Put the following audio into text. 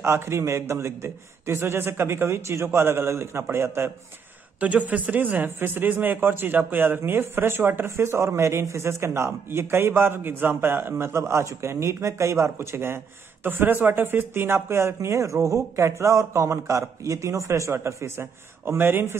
आखिरी में एकदम लिख दे, तो इस वजह से कभी कभी चीजों को अलग अलग लिखना पड़ जाता है। तो जो फिशरीज हैं, फिशरीज में एक और चीज आपको याद रखनी है, fresh water fish और मैरीन फिशेस के नाम, ये कई बार एग्जाम पर मतलब आ चुके हैं, नीट में कई बार पूछे गए हैं। तो fresh water fish तीन आपको याद रखनी है, रोहू, कैटला और कॉमन कार्प, ये तीनों fresh water fish हैं। और मैरीन फिश।